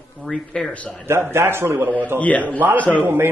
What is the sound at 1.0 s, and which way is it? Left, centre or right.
Speech, right.